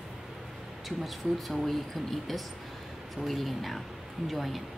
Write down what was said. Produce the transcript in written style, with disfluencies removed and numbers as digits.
Too much food, so we couldn't eat this. So we're eating it now. Enjoying it.